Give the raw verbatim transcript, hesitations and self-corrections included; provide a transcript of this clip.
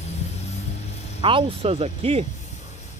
Alças aqui.